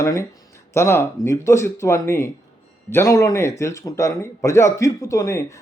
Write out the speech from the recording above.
తన నిర్దోషిత్వాన్ని జనంలోనే తేల్చుకుంటారని, ప్రజా తీర్పుతోనే.